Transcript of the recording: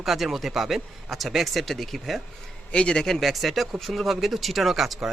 কাজের মধ্যে পাবেন। আচ্ছা, ব্যাক সাইডটা দেখি ভাইয়া। এই যে দেখেন ব্যাক সাইডটা খুব সুন্দরভাবে কিন্তু ছিটানো কাজ করা।